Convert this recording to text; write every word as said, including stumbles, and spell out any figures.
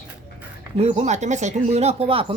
มือผมอาจจะไม่ใส่ถุงมือเนาะเพราะว่าผม